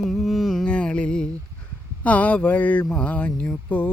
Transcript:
അവൾ മാഞ്ഞു.